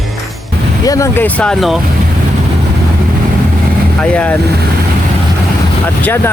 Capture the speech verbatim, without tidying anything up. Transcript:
Yan ang Gaisano. Ayan. At dyan.